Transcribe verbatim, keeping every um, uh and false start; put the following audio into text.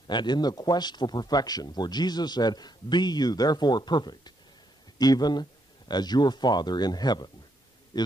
And in the quest for perfection, for Jesus said, "Be you therefore perfect, even as your Father in heaven is.